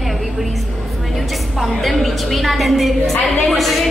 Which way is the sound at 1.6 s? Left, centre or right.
Centre.